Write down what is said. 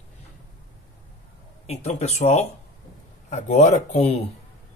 Então, pessoal, agora com